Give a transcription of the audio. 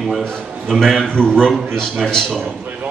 With the man who wrote this next song.